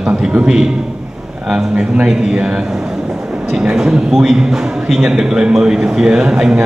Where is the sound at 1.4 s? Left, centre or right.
Centre.